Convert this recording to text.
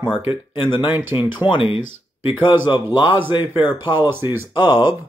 Market in the 1920s because of laissez-faire policies of